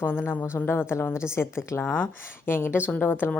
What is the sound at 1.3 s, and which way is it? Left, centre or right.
Speech, left.